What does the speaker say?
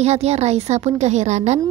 Lihatnya Raisa pun keheranan.